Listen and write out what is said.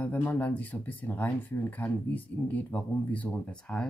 Wenn man dann sich so ein bisschen reinfühlen kann, wie es ihm geht, warum, wieso und weshalb.